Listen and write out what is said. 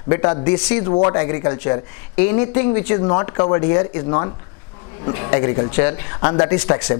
Beta, this is what agriculture. Anything which is not covered here is non agriculture and that is taxable.